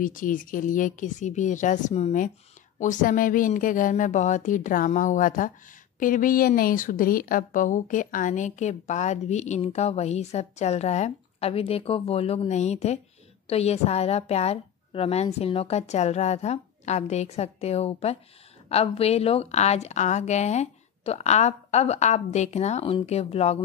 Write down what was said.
भी चीज़ के लिए, किसी भी रस्म में। उस समय भी इनके घर में बहुत ही ड्रामा हुआ था, फिर भी ये नहीं सुधरी। अब बहू के आने के बाद भी इनका वही सब चल रहा है। अभी देखो वो लोग नहीं थे तो ये सारा प्यार रोमांस इन लोग का चल रहा था, आप देख सकते हो ऊपर। अब वे लोग आज आ गए हैं, तो अब आप देखना उनके व्लॉग।